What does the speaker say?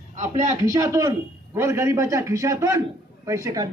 आपल्या खिशातून, गोरगरिबाच्या खिशातून पैसे काढ.